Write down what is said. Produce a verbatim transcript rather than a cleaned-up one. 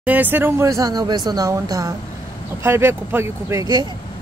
네, 새로운 산업에서 나온 다 팔백 곱하기 구백에.